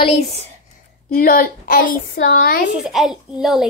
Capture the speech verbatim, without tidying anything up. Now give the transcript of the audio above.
Lolly's Lol Ellie slime. This is El- Lolly.